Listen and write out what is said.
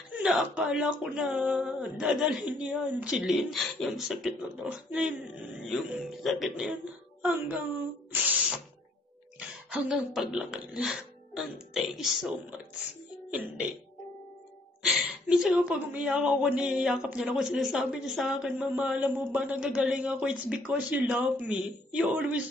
Na akala ko na dadalhin ni Angeline yung sakit na to. Yung sakit na yan hanggang paglaki niya. And thank you so much. Hindi. Minsan kapag umiyak ako, niyayakap niya ako, sinasabi niya sa akin, "Mama, alam mo ba, nagagaling ako, it's because you love me. You always